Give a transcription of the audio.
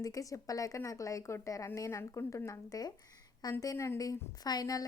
అందుకే చెప్పలేక నాకు లైక్ కొట్టారని నేను అనుకుంటున్నా. అంతేనండి ఫైనల్.